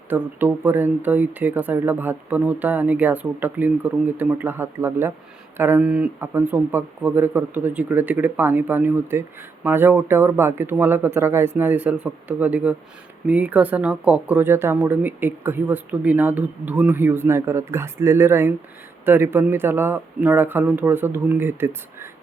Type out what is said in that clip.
तर तोपर्यंत इथे एका साईडला भात पण होता आणि गॅस ओटा क्लीन करून घेते म्हटलं हात लागल्या, कारण आपण स्वयंपाक वगैरे करतो तर जिकडे तिकडे पाणी पाणी होते. माझ्या ओट्यावर बाकी तुम्हाला कचरा काहीच नाही दिसेल, फक्त कधी मी कसं ना कॉक्रोच आहे, त्यामुळे मी एकही वस्तू बिना धुवून यूज नाही करत. घासलेले राहीन तरी पण मी त्याला नळाखालून थोडंसं धुवून घेतेच.